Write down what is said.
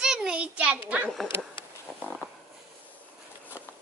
抜いちゃった。